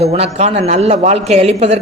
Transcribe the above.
உனக்கான நல்ல வாழ்க்கை அளிப்பதற்கு.